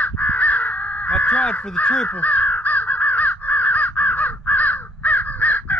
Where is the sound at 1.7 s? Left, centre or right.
Left.